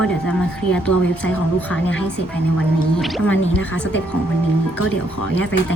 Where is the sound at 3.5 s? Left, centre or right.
Left.